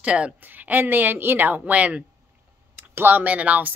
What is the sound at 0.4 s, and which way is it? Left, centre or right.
A woman's voice, right.